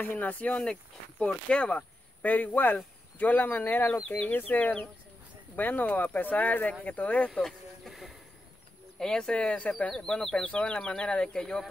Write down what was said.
Imaginación de por qué va, pero igual, yo la manera lo que hice, bueno, a pesar de que todo esto, ella bueno, pensó en la manera de que yo.